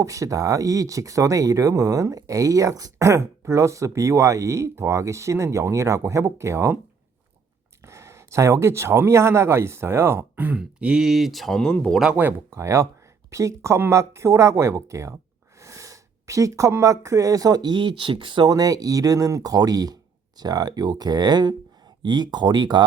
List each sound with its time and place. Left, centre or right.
0.0 s speech: right
7.9 s speech: right
10.6 s speech: centre
12.5 s speech: right
18.4 s speech: right